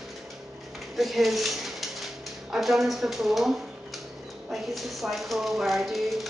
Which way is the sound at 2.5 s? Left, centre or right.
Centre.